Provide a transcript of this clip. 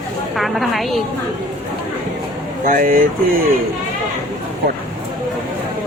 ผ่านมาทางไหนอีก ไปที่ กด